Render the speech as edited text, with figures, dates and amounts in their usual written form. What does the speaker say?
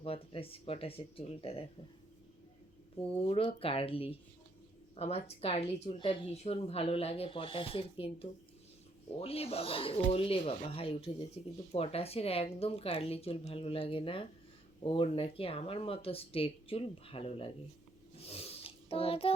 পটাশের চুলটা দেখো, পুরো কার্লি। আমার কার্লি চুলটা ভীষণ ভালো লাগে পটাশের, কিন্তু ওলে বাবা ওলে বাবা হাই উঠে যাচ্ছে, কিন্তু পটাশের একদম কার্লি চুল ভালো লাগে না। ওর নাকি আমার মতো স্ট্রেট চুল ভালো লাগে। তোমার তো।